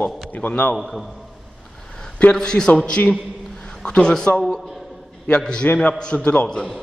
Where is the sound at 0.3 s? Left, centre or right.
Left.